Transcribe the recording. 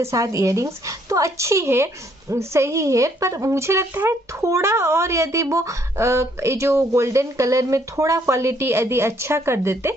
साथ इयरिंग्स तो अच्छी है, सही है, पर मुझे लगता है थोड़ा और यदि वो ये जो गोल्डन कलर में थोड़ा क्वालिटी यदि अच्छा कर देते।